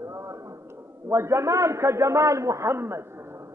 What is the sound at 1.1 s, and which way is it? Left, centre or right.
A man's voice, right.